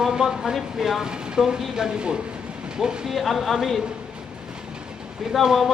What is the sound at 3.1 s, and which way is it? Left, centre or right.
Speech, centre.